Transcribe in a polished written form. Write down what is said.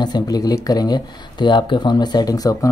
Simply click करेंगे तो ये आपके फ़ोन में सेटिंग्स ओपन।